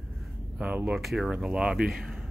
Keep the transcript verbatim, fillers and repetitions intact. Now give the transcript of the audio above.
uh, look here in the lobby.